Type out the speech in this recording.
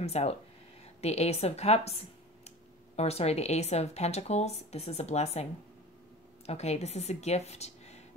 Comes out. The Ace of Cups, or sorry, the Ace of Pentacles. This is a blessing. Okay, this is a gift.